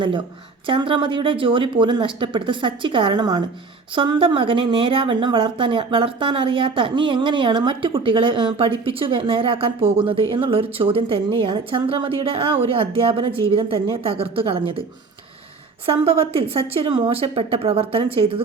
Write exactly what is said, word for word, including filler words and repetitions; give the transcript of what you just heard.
ല്ലോ. ചന്ദ്രമതിയുടെ ജോലി പോലും നഷ്ടപ്പെട്ടത് സച്ചി കാരണമാണ്. സ്വന്തം മകനെ നേരാവണ്ണം വളർത്താൻ വളർത്താനറിയാത്ത നീ എങ്ങനെയാണ് മറ്റു കുട്ടികളെ പഠിപ്പിച്ചു നേരാക്കാൻ പോകുന്നത് എന്നുള്ളൊരു ചോദ്യം തന്നെയാണ് ചന്ദ്രമതിയുടെ ആ ഒരു അധ്യാപന ജീവിതം തന്നെ തകർത്തു കളഞ്ഞത്. സംഭവത്തിൽ സച്ചി ഒരു മോശപ്പെട്ട പ്രവർത്തനം ചെയ്തത്.